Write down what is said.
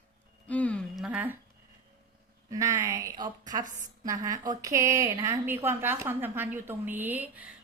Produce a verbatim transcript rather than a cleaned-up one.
อืมนะคะ Nine of Cups นะคะโอเคนะคะมีความรักความสัมพันธ์อยู่ตรงนี้